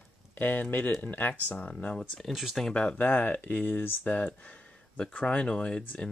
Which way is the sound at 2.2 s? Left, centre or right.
Centre.